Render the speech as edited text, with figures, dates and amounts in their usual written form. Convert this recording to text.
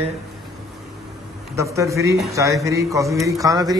दफ्तर फ्री, चाय free, coffee free, खाना फ्री।